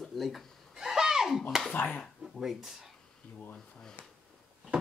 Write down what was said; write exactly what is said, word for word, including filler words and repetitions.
Like, On fire. Wait. You were on fire.